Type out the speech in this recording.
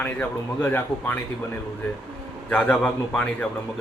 પાણી છે, આપણું મગજ આખું પાણીથી બનેલું છે. ઝાઝા ભાગનું પાણી છે આપણા મગજ.